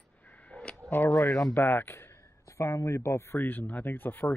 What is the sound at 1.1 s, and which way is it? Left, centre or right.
Speech, left.